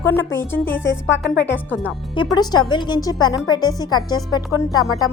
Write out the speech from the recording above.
కొన్న పీచుని తీసేసి పక్కన పెట్టేసుకుందాం. ఇప్పుడు స్టవ్ వెలిగించి పెనం పెట్టేసి కట్ చేసి పెట్టుకున్న టమాటా.